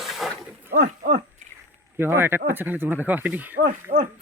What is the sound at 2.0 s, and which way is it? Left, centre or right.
Speech, right.